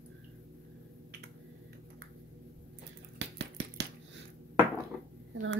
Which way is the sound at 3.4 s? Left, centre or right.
Right.